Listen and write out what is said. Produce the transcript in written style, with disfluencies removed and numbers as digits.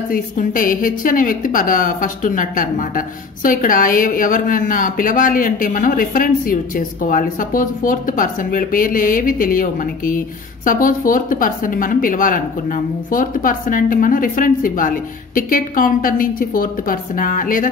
తీసుకుంటే హెచ్ అనే వ్యక్తి ఫస్ట్ ఉన్నట్టు అనమాట. సో ఇక్కడ ఎవరినైనా పిలవాలి అంటే మనం రిఫరెన్స్ యూజ్ చేసుకోవాలి. Suppose fourth person, వీళ్ళ పేర్లు ఏవి తెలియవు మనకి. Suppose fourth person మనం పిలవాలనుకున్నాము. ఫోర్త్ పర్సన్ అంటే మనం రిఫరెన్స్ ఇవ్వాలి. టికెట్ కౌంటర్ నుంచి ఫోర్త్ పర్సనా లేదా